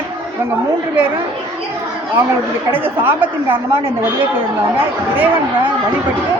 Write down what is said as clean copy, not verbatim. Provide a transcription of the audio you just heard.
இவங்க 3 பேரும் அவங்களுக்கு கிடைத்த சாபத்தின் காரணமாக இந்த வடிவத்தில் இருந்தாங்க. இறைவன் வழிபட்டு.